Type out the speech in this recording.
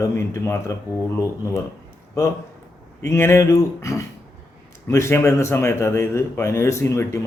Minute മാത്രമേ പോവുള്ളൂ എന്ന് പറഞ്ഞു. അപ്പോൾ ഇങ്ങനെ ഒരു വിഷയം വരുന്ന സമയത്ത്, അതായത് 17 സീൻ വെട്ടി.